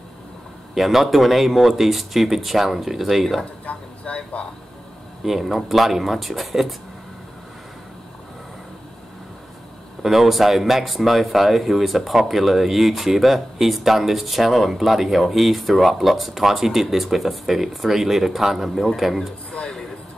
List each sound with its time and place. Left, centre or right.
0.7 s speech: centre
3.6 s vehicle: left
5.2 s speech: centre
10.0 s speech: centre
19.5 s a sound: centre